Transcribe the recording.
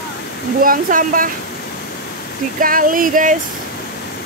Buang sampah di kali, guys.